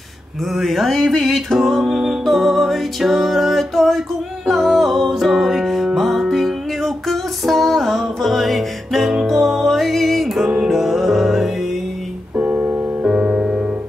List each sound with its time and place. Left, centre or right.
0.4 s music: centre
12.4 s keyboard: right
13.0 s music: centre